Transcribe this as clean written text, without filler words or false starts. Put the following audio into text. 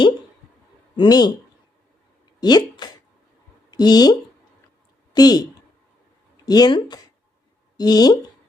நி, இத், இ, தி, இந்த், இ.